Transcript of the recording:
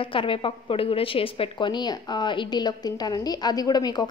కరివేపాకు పొడి కూడా చేసి పెట్టుకొని ఇడ్లీలోకి తింటానండి. అది కూడా మీకు.